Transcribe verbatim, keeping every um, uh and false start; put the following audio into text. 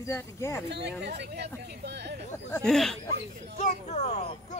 Do that to Gabby, man. Yeah. Good girl. Good.